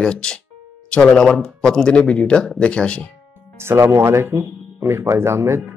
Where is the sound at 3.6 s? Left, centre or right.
Right.